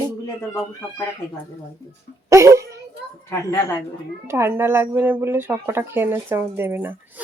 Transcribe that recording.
তোর বাবু সব কটা খাই পাবে হয়তো, ঠান্ডা লাগবে না। ঠান্ডা লাগবে না বলে সব কটা খেয়ে নিচ্ছে, আমার দেবে না।